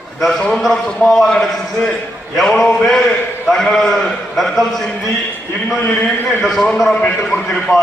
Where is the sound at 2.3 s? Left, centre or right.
Centre.